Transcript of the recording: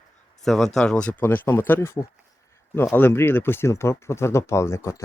Завантажувалося по ночному тарифу. Ну, але мріяли постійно про твердопаливний котел.